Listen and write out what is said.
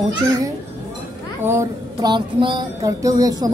पहुँचे हैं और प्रार्थना करते हुए।